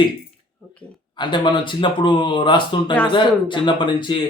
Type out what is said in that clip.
అంటే మనం చిన్నప్పుడు రాస్తుంటాం కదా, చిన్నప్పటి నుంచి.